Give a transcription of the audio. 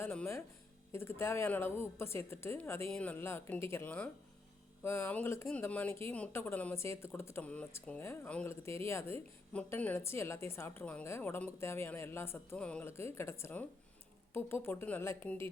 நம்ம இதுக்கு தேவையான அளவு உப்பை சேர்த்துட்டு அதையும் நல்லா கிண்டிக்கிறலாம். அவங்களுக்கு இந்த மணிக்கு முட்டை கூட நம்ம சேர்த்து கொடுத்துட்டோம்னு வச்சுக்கோங்க, அவங்களுக்கு தெரியாது, முட்டைன்னு நினச்சி எல்லாத்தையும் சாப்பிட்ருவாங்க. உடம்புக்கு தேவையான எல்லா சத்தும் அவங்களுக்கு கிடச்சிரும். உப்பு போட்டு நல்லா கிண்டி.